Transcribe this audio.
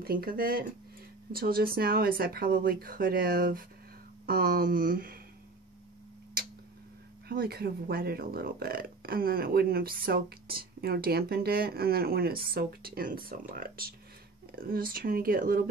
Think of it until just now, is I probably could have wetted a little bit, and then it wouldn't have soaked, you know, dampened it, and then it wouldn't have soaked in so much. I'm just trying to get a little bit.